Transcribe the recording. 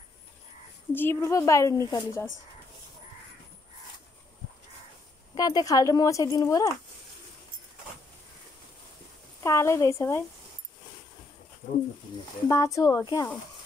जिब्रो पो बाहिर निकालिरहेछ। कहाँ त्यो खाल्टो मछाइदिनु भयो र? कालै रहेछ भाइ, बाछो हो क्या हो।